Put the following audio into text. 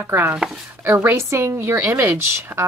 Background, erasing your image.